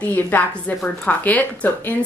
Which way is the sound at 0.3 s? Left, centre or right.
Left.